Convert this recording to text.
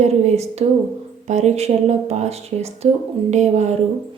వేస్తూ పరీక్షల్లో పాస్ చేస్తూ ఉండేవారు.